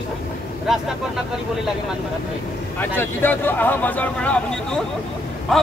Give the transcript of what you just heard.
Rasta par na karibole lage manu khan ke. Acha, etia tu aha bazar para apuni tu aha